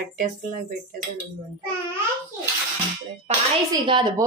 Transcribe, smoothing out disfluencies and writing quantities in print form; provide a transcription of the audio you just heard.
పట్టేసుకులాగా పెట్టేసాను అనమాట. పాయసి కాదు.